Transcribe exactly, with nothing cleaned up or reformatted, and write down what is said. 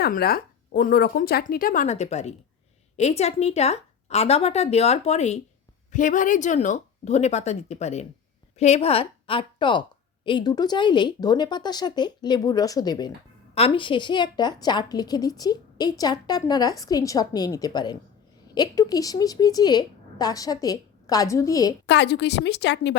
আমরা অন্যরকম চাটনিটা বানাতে পারি। এই চাটনিটা আদা বাটা দেওয়ার পরেই ফ্লেভারের জন্য ধনে পাতা দিতে পারেন। ফ্লেভার আর টক এই দুটো চাইলেই ধনে পাতার সাথে লেবুর রসও দেবেন। আমি শেষে একটা চার্ট লিখে দিচ্ছি, এই চার্টটা আপনারা স্ক্রিনশট নিয়ে নিতে পারেন। একটু কিশমিশ ভিজিয়ে তার সাথে কাজু দিয়ে কাজু কিশমিশ চাটনি।